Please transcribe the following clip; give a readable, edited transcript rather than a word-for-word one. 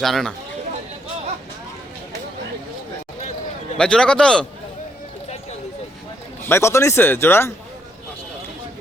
জানে না। ভাই জোড়া কত? ভাই কত নিচ্ছে জোড়া?